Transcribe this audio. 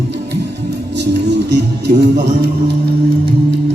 ചൂടിക്കുവാൻ.